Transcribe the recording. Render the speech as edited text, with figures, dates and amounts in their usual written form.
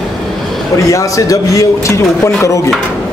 और यहाँ से जब ये चीज़ ओपन करोगे।